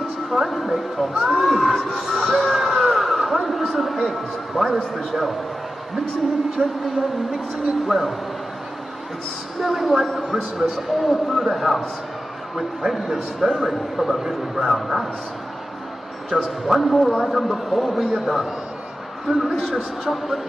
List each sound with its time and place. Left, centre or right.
0.3 s a man's voice: centre
6.5 s a man's voice: centre
9.6 s a man's voice: centre
10.2 s speech: centre
11.0 s a man's voice: centre
16.3 s a man's voice: right
16.6 s a man's voice: centre